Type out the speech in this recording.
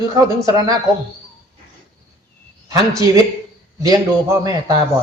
คือเข้าถึงสรณคม ทั้งชีวิตเลี้ยงดูพ่อแม่ตาบอด